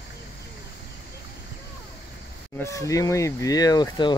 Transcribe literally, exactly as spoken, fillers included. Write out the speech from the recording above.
Нашли мы и белых товарищей.